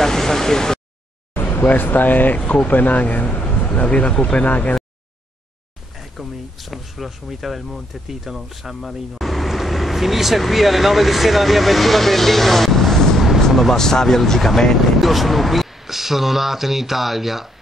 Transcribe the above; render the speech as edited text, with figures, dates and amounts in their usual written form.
Piazza San Pietro. Questa è Copenaghen, la vera Copenaghen. Eccomi, sono sulla sommità del Monte Titano, San Marino. Finisce qui alle 9 di sera la mia avventura a Berlino. Sono a Varsavia, logicamente. Io sono qui. Sono nato in Italia.